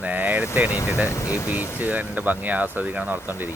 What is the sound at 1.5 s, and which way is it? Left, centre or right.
Speech, right.